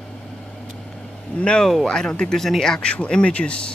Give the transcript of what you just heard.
No, I don't think there's any actual images.